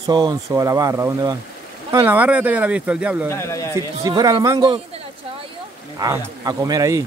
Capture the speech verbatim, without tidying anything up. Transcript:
Sonso, a la barra, ¿dónde va? No, en la barra ya te hubiera visto el diablo. Eh. Si, si fuera al mango. Ah, a comer ahí.